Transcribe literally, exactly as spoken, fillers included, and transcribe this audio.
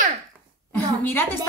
Mirad esta.